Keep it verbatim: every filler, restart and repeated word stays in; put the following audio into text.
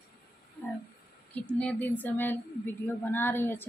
कितने दिन से मैं वीडियो बना रही हूँ। अच्छा।